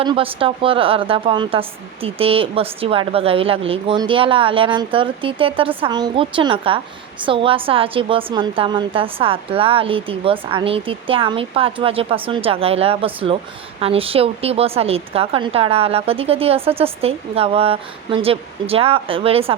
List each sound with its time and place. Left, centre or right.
0.0 s a woman's voice: right